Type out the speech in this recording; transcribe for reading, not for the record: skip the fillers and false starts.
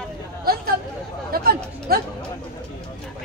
Lengkap. Depan. Gerak.